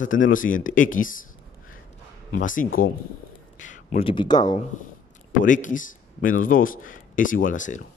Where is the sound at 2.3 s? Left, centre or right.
Left; by 4.6 s centre.